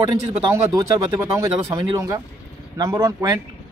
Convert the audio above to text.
Important चीज़ बताऊंगा, दो चार बातें बताऊंगा, ज़्यादा समय नहीं लूँगा। Number 1 point.